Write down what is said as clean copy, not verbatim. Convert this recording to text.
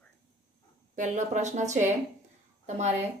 પહેલો પ્રશ્ન છે તમારે.